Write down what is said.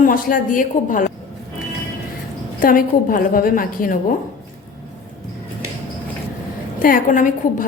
মশলা দিয়ে খুব ভালো, তো আমি খুব ভালোভাবে মাখিয়ে নেব। তো এখন আমি খুব